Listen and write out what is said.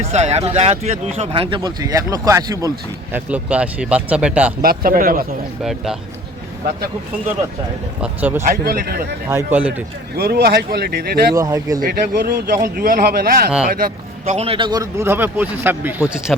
চাই আমি যা তুই 200 ভাঙতে বলছি, 1,80,000 বলছি। 1,80,000। বাচ্চা বেটা? বাচ্চা বেটা, বাচ্চা। বেটা। বাচ্চা খুব সুন্দর বাচ্চা এটা। বাচ্চা বেশ হাই কোয়ালিটির বাচ্চা। High quality. গরু হাই কোয়ালিটির এটা। গরু হাই কোয়ালিটি। এটা গরু যখন জুয়ান হবে না, ছয় দাঁত, তখন এটা গরুর দুধ হবে 25-26। 25।